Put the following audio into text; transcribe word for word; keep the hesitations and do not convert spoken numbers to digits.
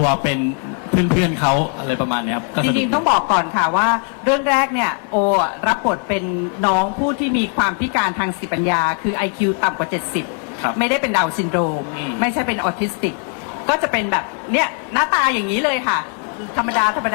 เป็นเพื่อนๆเขาอะไรประมาณเนี้ยครับก็สนุก จริงๆต้องบอกก่อนค่ะว่าเรื่องแรกเนี่ยโอรับบทเป็นน้องผู้ที่มีความพิการทางสติปัญญา คือ ไอ คิว ต่ำกว่า เจ็ดสิบ ครับ ไม่ได้เป็นดาวน์ซินโดรม อืม ไม่ใช่เป็นออทิสติก ก็จะเป็นแบบเนี้ยหน้าตาอย่างนี้เลยค่ะ ธรรมดาธรรมดา